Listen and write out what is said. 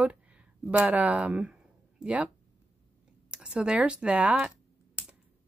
But, yep. So there's that.